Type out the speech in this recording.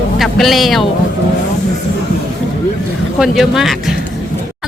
กลับกันแล้ว คนเยอะมาก